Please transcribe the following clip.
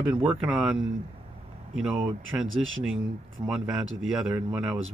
I've been working on, you know, transitioning from one van to the other, and when I was